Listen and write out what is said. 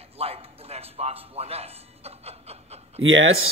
Like an Xbox One S. Yes.